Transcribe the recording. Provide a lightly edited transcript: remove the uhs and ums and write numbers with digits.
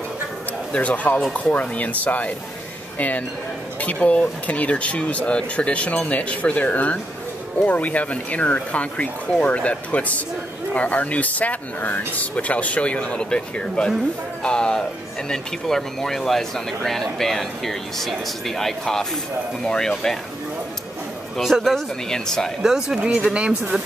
There's a hollow core on the inside, and people can either choose a traditional niche for their urn, or we have an inner concrete core that puts our new satin urns, which I'll show you in a little bit here. But and then people are memorialized on the granite band here. You see, this is the Eickhoff Memorial Band. Those placed on the inside. Those would be the names of the